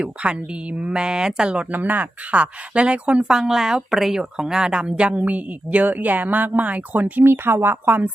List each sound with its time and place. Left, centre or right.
0.0 s speech: centre
1.7 s speech: right
7.3 s speech: right